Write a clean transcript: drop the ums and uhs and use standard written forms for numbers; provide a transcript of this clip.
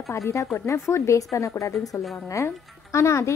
பாதி தான் கொட்டினேன். Food waste பண்ணக்கூடாதுன்னு சொல்லுவாங்க. ஆனால் அதே